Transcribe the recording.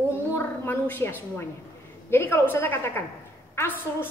Umur manusia semuanya. Jadi kalau Ustazah katakan asru.